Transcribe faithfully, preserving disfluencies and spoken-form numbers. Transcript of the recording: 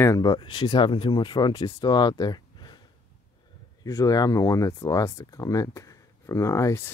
But she's having too much fun. She's still out there. Usually I'm the one that's the last to come in from the ice.